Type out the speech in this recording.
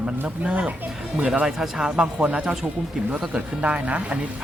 มันเนิบๆเหมือนอะไรช้าๆบางคนนะเจ้าชู้กุ้มกิ่มด้วยก็เกิดขึ้นได้นะ อันนี้